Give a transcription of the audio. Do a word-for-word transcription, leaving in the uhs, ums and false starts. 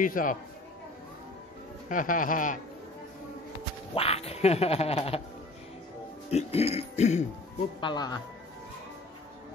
Off. Ha ha ha. Whack. Oopala.